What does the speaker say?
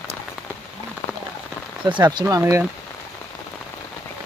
सोर साबसिन लानांगोन।